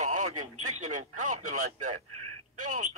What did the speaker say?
Hog and kicking in Compton like that. Those